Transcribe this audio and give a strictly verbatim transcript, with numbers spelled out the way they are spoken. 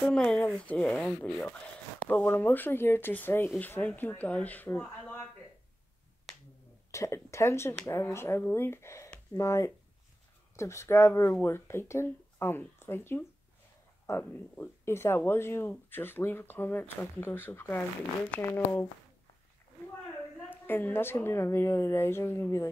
I made another three A M video. But what I'm mostly here to say is thank you guys for ten subscribers. I believe my subscriber was Peyton. Um, thank you. Um, if that was you, just leave a comment so I can go subscribe to your channel. And that's gonna be my video today. It's only gonna be like